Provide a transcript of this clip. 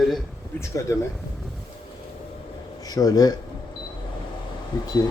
3 kademe. Şöyle 2.